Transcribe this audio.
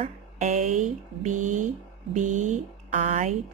A B B I.